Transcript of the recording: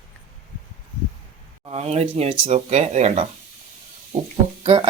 മാങ്ങ അരിഞ്ഞ് വെച്ചതൊക്കെ ഇത് കണ്ടോ, ഉപ്പൊക്കെ.